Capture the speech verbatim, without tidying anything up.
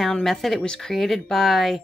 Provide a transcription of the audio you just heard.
Method. It was created by